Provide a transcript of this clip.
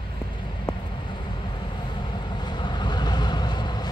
(no speech)